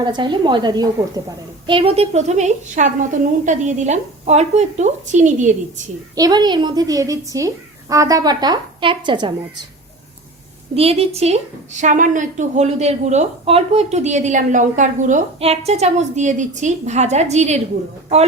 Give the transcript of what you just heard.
আপনারা চাইলে ময়দা দিয়েও করতে পারেন। এর মধ্যে প্রথমেই স্বাদ মতো নুনটা দিয়ে দিলাম, অল্প একটু চিনি দিয়ে দিচ্ছি। এবারে এর মধ্যে দিয়ে দিচ্ছি আদা বাটা 1 চা চামচ, দিয়ে দিচ্ছি সামান্য একটু হলুদের গুঁড়ো, অল্প একটু দিয়ে দিলাম লঙ্কার গুঁড়ো, 1 চা চামচ দিয়ে দিচ্ছি ভাজা জিরের গুঁড়ো।